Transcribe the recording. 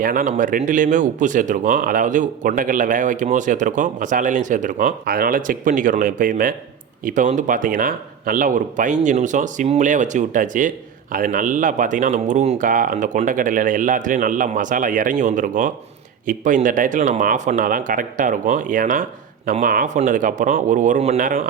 ஏன்னா நம்ம ரெண்டுலேயுமே உப்பு சேர்த்துருக்கோம். அதாவது கொண்டைக்கடலை வேக வைக்கும் போது சேர்த்துருக்கோம், மசாலாலையும் சேர்த்துருக்கோம். அதனால் செக் பண்ணிக்கிறணும் எப்பயுமே. இப்போ வந்து பார்த்திங்கன்னா நல்லா ஒரு 15 நிமிஷம் சிம்லேயே வச்சு விட்டாச்சு. அது நல்லா பார்த்திங்கன்னா அந்த முருங்கைக்காய் அந்த கொண்டைக்கடலையில் எல்லாத்துலேயும் நல்லா மசாலா இறங்கி வந்திருக்கும். இப்போ இந்த டயத்தில் நம்ம ஆஃப் பண்ணால் தான் கரெக்டாக இருக்கும். ஏன்னா நம்ம ஆஃப் பண்ணதுக்கப்புறம் ஒரு மணி நேரம்.